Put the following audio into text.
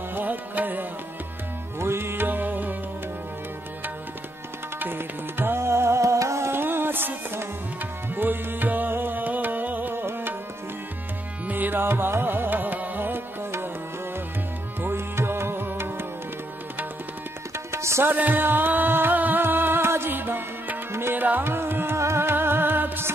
वाकया कोई और है, तेरी दास्तां कोई और थी, मेरा वाकया कोई और है। सरेआजीना मेरा।